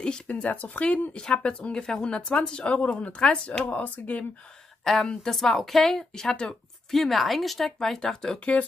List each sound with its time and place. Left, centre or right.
0.3 s speech: left
3.6 s speech: left
4.8 s a woman's voice: centre